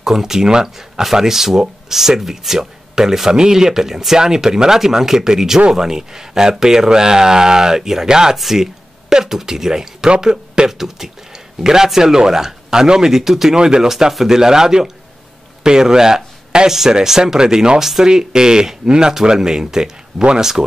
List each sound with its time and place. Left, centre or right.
0.0 s speech: centre
13.6 s speech: right